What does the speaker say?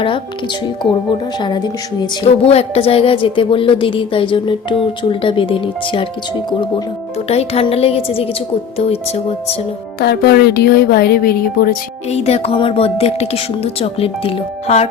খারাপ, কিছুই করবো না, সারাদিন শুয়েছি। তবুও একটা জায়গায় যেতে বললো দিদি, তাই জন্য একটু চুলটা বেঁধে নিচ্ছি, আর কিছুই করবো না। এতটাই ঠান্ডা লেগেছে যে কিছু করতেও ইচ্ছা করছে না। তারপর রেডি হয়ে বাইরে বেরিয়ে পড়েছি। এই দেখো আমার বদ্দি একটা কি সুন্দর চকলেট দিল, হার্ট।